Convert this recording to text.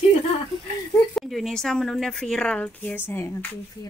Indonesia menunya viral, guys, ya, ngerti viral.